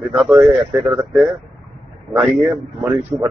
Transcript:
ना तो ये एक्सरे कर सकते हैं, ना ही ये मरीज को।